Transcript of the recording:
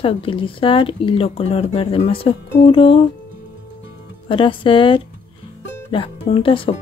A utilizar hilo color verde más oscuro para hacer las puntas o